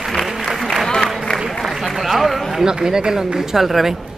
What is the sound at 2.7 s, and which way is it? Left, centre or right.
Speech, right.